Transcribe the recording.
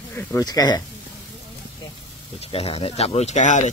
រួយឆ្កេះ រួយឆ្កេះហើយ ចាប់រួយឆ្កេះហើយ។